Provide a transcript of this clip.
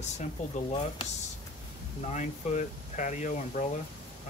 Simple Deluxe 9-foot patio umbrella.